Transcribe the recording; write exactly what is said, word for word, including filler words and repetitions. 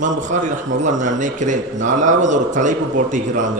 இமாம் புகாரி ரஹ்மத்துல்லாஹ் நான் நினைக்கிறேன் நாலாவது ஒரு தலைப்பு போட்டுகிறாங்க.